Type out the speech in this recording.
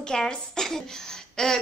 Cares?